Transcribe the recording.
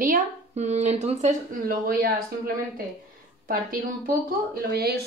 Entonces lo voy a simplemente partir un poco y lo voy a ir.